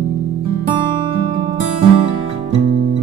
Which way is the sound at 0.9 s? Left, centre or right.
Centre.